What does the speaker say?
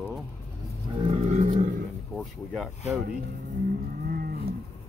And of course we got Cody.